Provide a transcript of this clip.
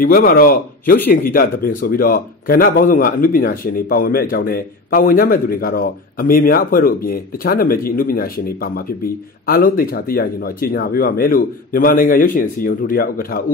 ဒီပွဲမှာတော့ ရုပ်ရှင်ဂီတသဘင်ဆိုပြီးတော့ ကဏ္ဍပေါင်းစုံကအနုပညာရှင်တွေပါဝင်မဲ့အကြောင်းနဲ့ ပါဝင်ကြမဲ့သူတွေကတော့ အမေများအဖွဲ့တို့အပြင် တခြားနာမည်ကြီးအနုပညာရှင်တွေပါမှာဖြစ်ပြီး အားလုံးသေချာသိရရင်တော့ ကြေညာပေးပါမယ်လို့ မြန်မာနိုင်ငံရုပ်ရှင်အစည်းအရုံးဒုတိယဥက္ကဋ္ဌ ဦး